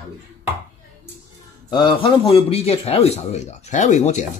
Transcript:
很多朋友不理解川味啥子味道，川味我这样子。